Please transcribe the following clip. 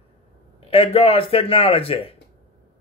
at God's technology.